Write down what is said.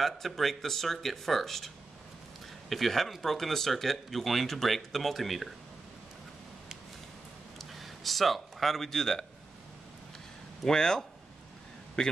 Got to break the circuit first. If you haven't broken the circuit, you're going to break the multimeter. So, how do we do that? Well, we can